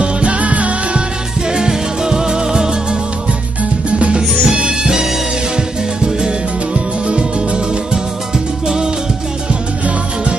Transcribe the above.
Volar al cielo y renacer de nuevo con cada canción.